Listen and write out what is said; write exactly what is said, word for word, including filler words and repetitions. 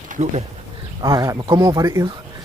Look there. Alright, I come over the hill.